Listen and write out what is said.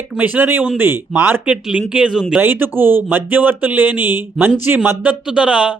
Machinery ఉంది, market linkage ఉంది, రైతుకు మధ్యవర్తులు లేని మంచి మద్దతు ధర.